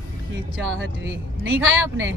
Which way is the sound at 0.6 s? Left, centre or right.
Right.